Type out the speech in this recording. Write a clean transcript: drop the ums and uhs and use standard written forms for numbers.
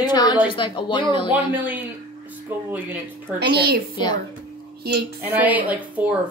Challenge is like a 1 million. They were 1 million Scoville units per chip. And he ate 4. Yeah. He ate 4. And I ate like 4 of